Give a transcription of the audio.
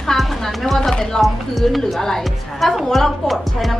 คราบทั้งนั้นไม่ว่าจะเป็นรองพื้นหรืออะไร ถ้าสมมติว่าเรากดใช้น้ำ